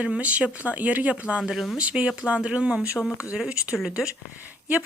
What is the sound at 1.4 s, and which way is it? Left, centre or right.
Speech, centre.